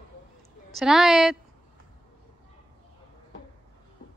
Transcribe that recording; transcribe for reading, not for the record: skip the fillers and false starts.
Tonight.